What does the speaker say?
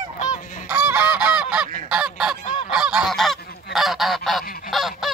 (no speech)